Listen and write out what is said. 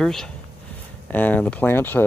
And the plants